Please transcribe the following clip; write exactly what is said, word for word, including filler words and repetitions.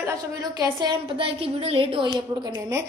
आप सभी लोग कैसे हैं? पता है कि वीडियो लेट हो गई है अपलोड करने में।